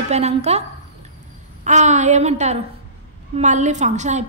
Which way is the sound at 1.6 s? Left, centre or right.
Right.